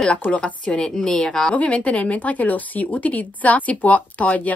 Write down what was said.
La colorazione nera. Ovviamente nel mentre che lo si utilizza si può togliere.